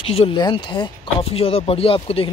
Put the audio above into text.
की जो लेंथ है काफ़ी ज़्यादा बढ़िया आपको देखने।